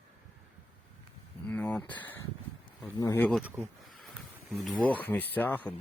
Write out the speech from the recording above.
Ну, от, одну гілочку в двох місцях. От.